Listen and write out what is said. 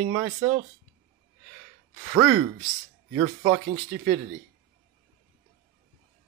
Myself proves your fucking stupidity.